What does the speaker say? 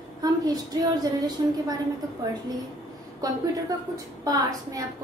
हम हिस्ट्री और जनरेशन के बारे में तो पढ़ लिए। कंप्यूटर का कुछ पार्ट्स मैं आपको